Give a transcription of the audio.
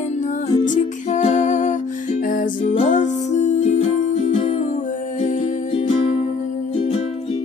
Not to care as love flew away.